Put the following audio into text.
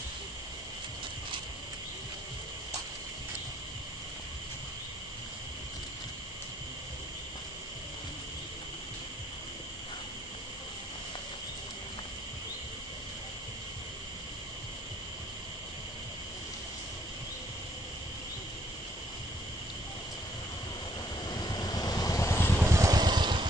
(no speech)